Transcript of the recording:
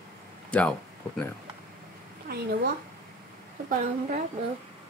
Đâu, khúc nào? Này nữa. Chứ con không rớt được.